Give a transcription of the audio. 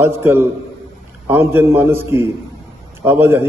आजकल आम जनमानस की आवाजाही।